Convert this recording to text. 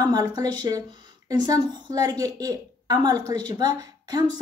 Amal qilishi, inson huquqlariga amal qilishi va kam.